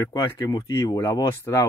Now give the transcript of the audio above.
Per qualche motivo la vostra